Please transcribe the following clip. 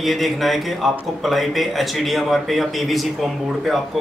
ये देखना है कि आपको प्लाई पे, HEDMR पे या PVC foam board पे आपको